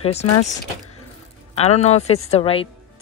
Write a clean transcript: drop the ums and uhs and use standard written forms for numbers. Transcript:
Christmas. I don't know if it's the right